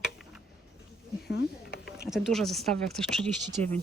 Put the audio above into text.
A te duże zestawy jak coś 39.